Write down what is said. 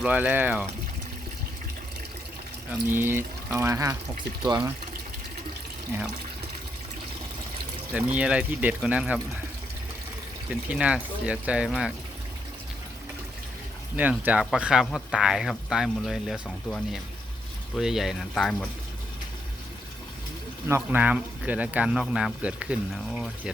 ร้อยแล้ว มีประมาณ50-60ตัวมั้ง นี่ครับ แต่มีอะไรที่เด็ดกว่านั้นครับ เป็นที่น่าเสียใจมาก เนื่องจากปลาคาร์ฟเขาตายครับ ตายหมดเลยเหลือสองตัวนี่ ตัวใหญ่ๆนั่นตายหมด นอกน้ำเกิดอาการนอกน้ำเกิดขึ้นนะโอ้เสีย